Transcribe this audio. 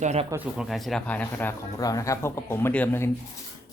ต้อนรับเข้าสู่โครงการชฎาภานคราของเรานะครับ พบกับผมเหมือนเดิมนะครับ